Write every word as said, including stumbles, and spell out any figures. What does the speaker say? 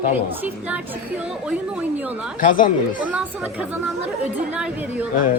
Tamam. Evet, çiftler çıkıyor, oyun oynuyorlar. Kazandınız. Ondan sonra kazananlara ödüller veriyorlar. Evet.